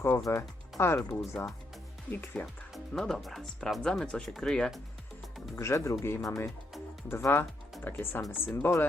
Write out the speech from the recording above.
Kowę, arbuza i kwiata. No dobra, sprawdzamy, co się kryje. W grze drugiej mamy dwa takie same symbole.